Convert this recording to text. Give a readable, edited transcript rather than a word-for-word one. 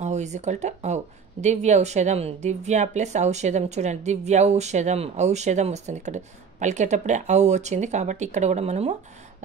ఔ is equal to ఔ. దివ్యౌషధం, దివ్య plus ఔషధం. చూడండి దివ్యౌషధం, ఔషధం వస్తుంది. ఇక్కడ పలికేటప్పుడే ఔ వచ్చింది కాబట్టి ఇక్కడ కూడా మనము